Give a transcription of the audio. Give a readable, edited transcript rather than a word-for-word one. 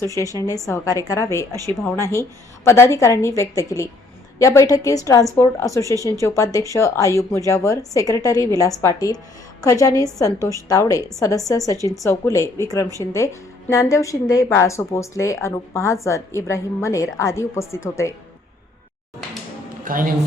असोसिएशनने सहकार्य करावे अशी भावनाही पदाधिकाऱ्यांनी व्यक्त केली. या बैठकीस ट्रान्सपोर्ट असोसिएशनचे उपाध्यक्ष आयुब मुजावर, सेक्रेटरी विलास पाटील, खजानीस संतोष तावडे, सदस्य सचिन चौगुले, विक्रम शिंदे, ज्ञानदेव शिंदे, बाळासो भोसले, अनुप महाजन, इब्राहिम मनेर आदी उपस्थित होते. काय नाही.